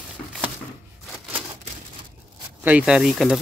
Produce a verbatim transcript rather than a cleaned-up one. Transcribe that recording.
कई सारी कलर।